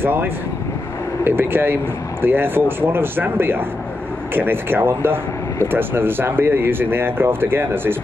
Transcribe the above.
It became the Air Force One of Zambia. Kenneth Kaunda, the president of Zambia, using the aircraft again as his